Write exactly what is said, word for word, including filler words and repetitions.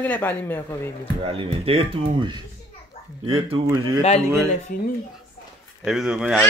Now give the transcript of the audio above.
Li pa limen ankò, baby. Pa limen. Te tou wouj. Li tou wouj, li tou wouj. Ba li gen lè fini. Epi tou kounye a.